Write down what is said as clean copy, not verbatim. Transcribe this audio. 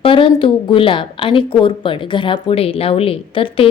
परंतु गुलाब आणि कोरफड घरापुढे लावले तर ते.